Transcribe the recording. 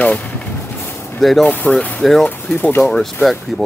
People don't respect people.